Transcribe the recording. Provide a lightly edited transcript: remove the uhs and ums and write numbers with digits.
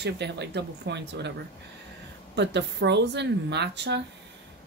If they have like double points or whatever. But the frozen matcha.